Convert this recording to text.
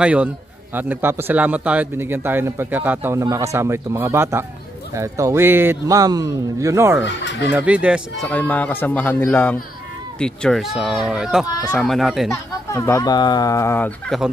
Ngayon at nagpapasalamat tayo at binigyan tayo ng pagkakataon na makasama itong mga bata. Ito with Ma'am Leonor Benavides at saka yung mga kasamahan nilang teacher. So ito, kasama natin. Magbabagkahon.